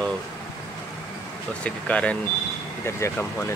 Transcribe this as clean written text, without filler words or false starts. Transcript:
उसी के कारण दर्जा कम होने।